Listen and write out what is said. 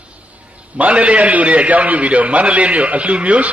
မန္တလေးအလှတွေအကြောင်းပြုပြီးတော့ မန္တလေးမြို့အလှမျိုး